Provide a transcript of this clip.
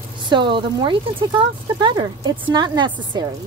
So the more you can take off, the better. It's not necessary.